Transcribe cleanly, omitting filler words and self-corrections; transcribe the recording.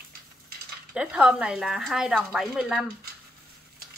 Trái thơm này là 2 đồng 75.